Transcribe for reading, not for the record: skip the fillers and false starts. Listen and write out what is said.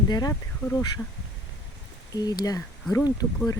Сидерат хороша і для ґрунту користь.